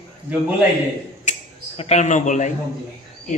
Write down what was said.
જો બોલાઈ જાય. અટાણ ન બોલાય. ન બોલાય.